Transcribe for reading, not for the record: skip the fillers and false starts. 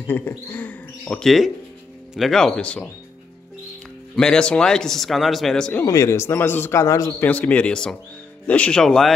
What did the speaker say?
Ok? Legal, pessoal. Merece um like? Esses canários merecem. Eu não mereço, né? Mas os canários eu penso que mereçam. Deixa já o like.